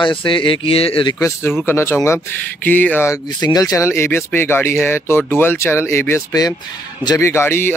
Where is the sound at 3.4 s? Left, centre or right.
Left.